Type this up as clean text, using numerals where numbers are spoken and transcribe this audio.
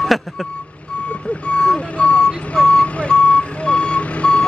No, this way, this way.